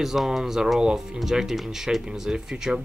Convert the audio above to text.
On the role of Injective in shaping the future of